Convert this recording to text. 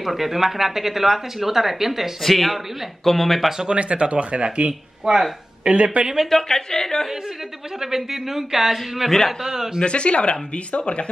Porque tú imagínate que te lo haces y luego te arrepientes. Sería horrible. Como me pasó con este tatuaje de aquí. ¿Cuál? El de experimentos caseros. Ese no te puedes arrepentir nunca, ese es el mejor de todos. No sé si lo habrán visto, porque hace